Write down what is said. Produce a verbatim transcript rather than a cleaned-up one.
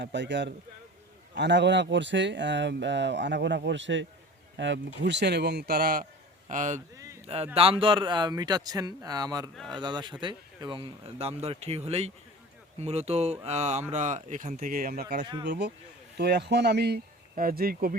পাইকার আনাগোনা করছে, আহ, আহ, আনাগোনা করছে, আহ, ঘুরছেন এবং তারা আহ, আহ, দাম দর আহ, মিটাচ্ছেন আহ, আমার আহ, দাদার সাথে এবং দাম দর ঠিক হলেই মূলত আহ, আমরা এখান থেকে আমরা কাটা শুরু করব। তো এখন আমি আহ, যেই কপি।